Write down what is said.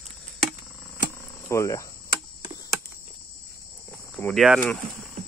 Full ya. Kemudian